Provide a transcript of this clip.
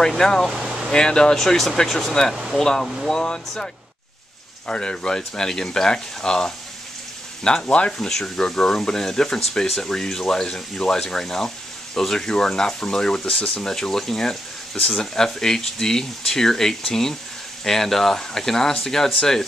Right now and show you some pictures from that. Hold on one sec. All right, everybody, it's Matt again back. Not live from the Sugargrow Grow Room, but in a different space that we're utilizing right now. Those of you who are not familiar with the system that you're looking at, this is an FHD Tier 18, and I can honest to God say